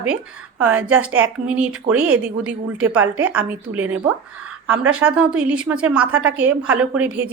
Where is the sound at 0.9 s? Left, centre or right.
Centre.